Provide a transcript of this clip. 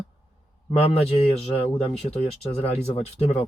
Mam nadzieję, że uda mi się to jeszcze zrealizować w tym roku.